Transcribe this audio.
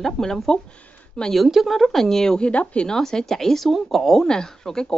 Đắp 15 phút. Mà dưỡng chất nó rất là nhiều, khi đắp thì nó sẽ chảy xuống cổ nè, rồi cái cổ.